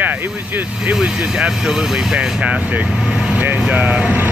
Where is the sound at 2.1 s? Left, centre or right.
Centre.